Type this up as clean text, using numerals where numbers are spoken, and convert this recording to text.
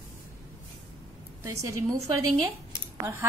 तो इसे रिमूव कर देंगे और।